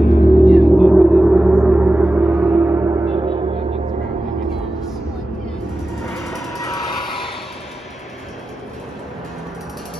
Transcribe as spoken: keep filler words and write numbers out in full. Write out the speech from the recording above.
Yeah.